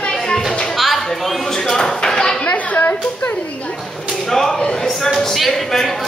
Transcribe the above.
मैं सर को कर रही हूँ। Draw a straight line.